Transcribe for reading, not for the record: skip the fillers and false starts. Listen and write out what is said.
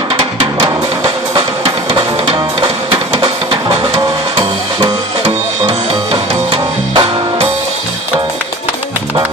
(no speech)